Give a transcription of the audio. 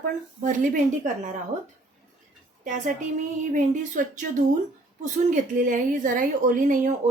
आपण भरली भेंडी करणार आहोत. त्यासाठी मी ही भेंडी स्वच्छ धुवून पुसून घेतलेली आहे. ही जराही ओली नाही आहे.